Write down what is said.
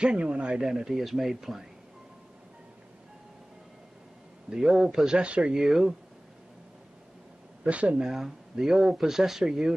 Genuine identity is made plain. The old possessor you, listen now, the old possessor you